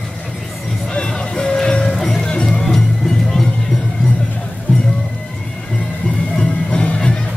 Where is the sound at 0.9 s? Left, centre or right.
Centre.